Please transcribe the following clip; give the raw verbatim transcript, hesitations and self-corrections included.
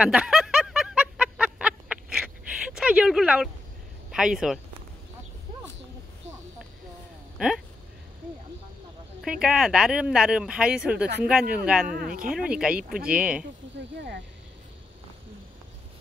간다. 자기 얼굴 나올. 바위솔. 응? 그러니까 나름 나름 바위솔도 중간중간 이렇게 해놓으니까 이쁘지. 구석구석에.